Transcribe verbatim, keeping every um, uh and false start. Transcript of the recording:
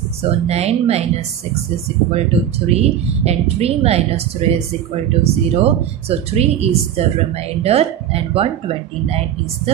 So nine minus six is equal to three and three minus three is equal to zero. So three is the remainder and one twenty-nine is the